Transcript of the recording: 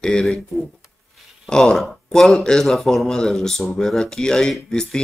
R cubo. Ahora, ¿cuál es la forma de resolver? Aquí hay distintas.